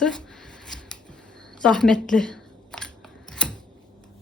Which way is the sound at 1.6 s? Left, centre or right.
Centre.